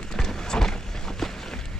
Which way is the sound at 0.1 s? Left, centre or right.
Centre.